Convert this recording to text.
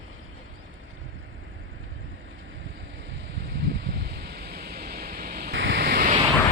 (no speech)